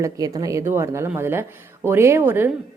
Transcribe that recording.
விளக்கு ஏற்றணும், எதுவாக இருந்தாலும் அதில் ஒரே ஒரு